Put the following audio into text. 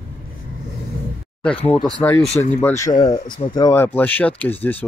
Так, ну вот остановился небольшая смотровая площадка. Здесь.